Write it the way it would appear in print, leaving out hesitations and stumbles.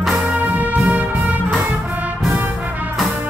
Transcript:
(no speech)